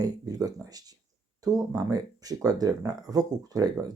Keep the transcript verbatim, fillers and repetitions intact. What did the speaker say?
Wilgotności. Tu mamy przykład drewna, wokół którego